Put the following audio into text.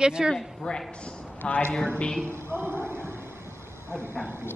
Get your bricks. Tie to your feet. Oh my God. That'd be kind of cool.